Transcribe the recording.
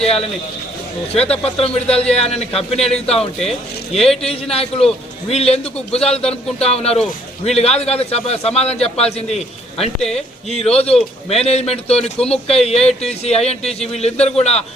చేయాలని, శ్వేతపత్రం విడుదల చేయాలని కంపెనీ అడుగుతూ ఉంటే ఏఐటీసీ నాయకులు వీళ్ళు ఎందుకు భుజాలు తనుపుకుంటా ఉన్నారు, వీళ్ళు కాదు కాదు సమాధానం చెప్పాల్సింది అంటే ఈరోజు మేనేజ్మెంట్తో కుమ్ముక్కై ఏఐటీసీ ఐఎన్టీయూసీ వీళ్ళిద్దరు కూడా.